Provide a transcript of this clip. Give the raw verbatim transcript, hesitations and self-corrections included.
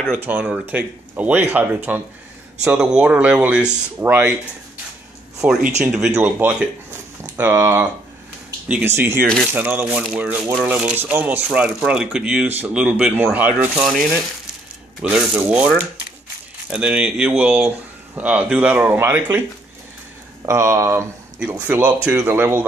Hydroton or take away Hydroton, so the water level is right for each individual bucket. Uh, you can see here, here's another one where the water level is almost right. It probably could use a little bit more Hydroton in it, but there's the water. And then it, it will uh, do that automatically. Um, it'll fill up to the level.